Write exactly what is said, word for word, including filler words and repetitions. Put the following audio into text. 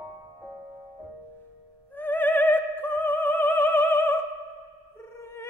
Ecco.